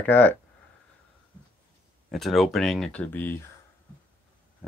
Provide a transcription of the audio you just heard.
At. It's an opening. It could be.